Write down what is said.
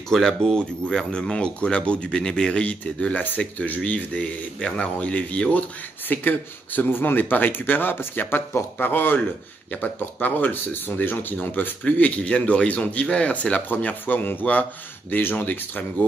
Collabos du gouvernement aux collabos du Béné-Bérite et de la secte juive des Bernard-Henri Lévy et autres, c'est que ce mouvement n'est pas récupérable parce qu'il n'y a pas de porte-parole. Il n'y a pas de porte-parole. Ce sont des gens qui n'en peuvent plus et qui viennent d'horizons divers. C'est la première fois où on voit des gens d'extrême gauche,